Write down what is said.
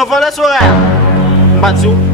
Vòlè Soraya. M pa di w.